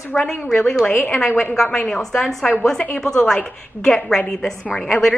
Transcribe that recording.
Running really late and I went and got my nails done, so I wasn't able to like get ready this morning. I literally